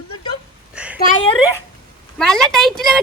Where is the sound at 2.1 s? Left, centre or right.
Centre.